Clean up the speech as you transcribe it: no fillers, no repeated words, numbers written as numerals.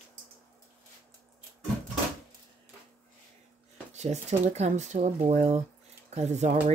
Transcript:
Just till it comes to a boil, because it's already